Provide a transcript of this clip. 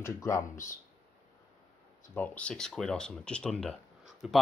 Grams. It's about £6 or something, just under. We buy